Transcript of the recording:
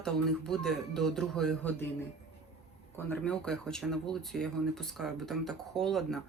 У них буде до 2-ї години. Конор мяукає, хоче на вулицю, я його не пускаю, бо там так холодно.